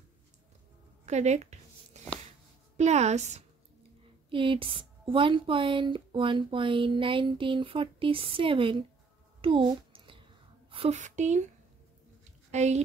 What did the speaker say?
Correct? Plus it's 1.1.1947 to 15 8.